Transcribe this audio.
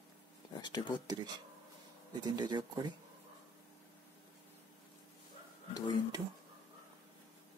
লাস্টে 32। এই তিনটে যোগ করি, 2 ইন্টু।